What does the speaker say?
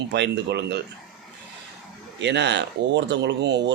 பகிர்ந்து கொள்ளுங்கள். ஏன்னா ஒவ்வொருத்தவங்களுக்கும் ஒவ்வொரு.